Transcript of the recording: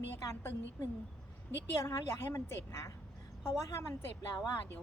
มีอาการตึงนิดนึง นิดเดียวนะคะ อย่าให้มันเจ็บนะ เพราะว่าถ้ามันเจ็บแล้วอ่ะเดี๋ยว